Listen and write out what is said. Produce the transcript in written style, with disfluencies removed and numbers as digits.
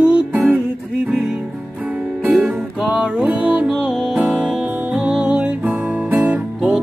পৃথিবী কেউ কারো নয়।